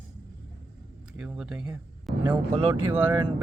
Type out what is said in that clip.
એવું બધું છે. ને હું પલોઠી વાળે.